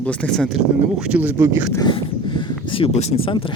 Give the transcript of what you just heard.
Обласних центрів не був, хотілося б об'їхати всі обласні центри.